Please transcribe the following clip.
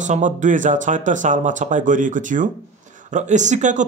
सम्वत 2076 सालमा छपाई गरिएको थियो र यस सिक्काको।